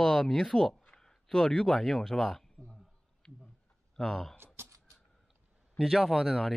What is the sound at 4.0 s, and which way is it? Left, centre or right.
Speech, centre.